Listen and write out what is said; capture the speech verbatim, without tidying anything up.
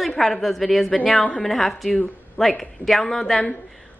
Really proud of those videos, but now I'm gonna have to like download them,